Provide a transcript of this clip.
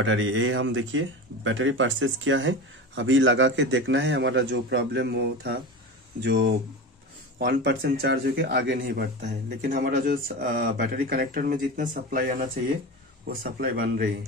Battery ये हम देखिए बैटरी परचेज किया है, अभी लगा के देखना है। हमारा जो प्रॉब्लम वो था जो 1% चार्ज होके आगे नहीं बढ़ता है, लेकिन हमारा जो बैटरी कनेक्टर में जितना सप्लाई आना चाहिए वो सप्लाई बन रही है।